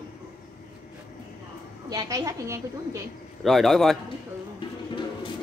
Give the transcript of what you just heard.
Dạ cây hết thì nghe cô chú anh chị. Rồi đổi thôi.